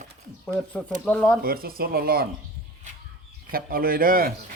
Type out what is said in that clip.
เปิดสดๆร้อน เปิดสดๆร้อนๆแคปเอาเลยเด้อ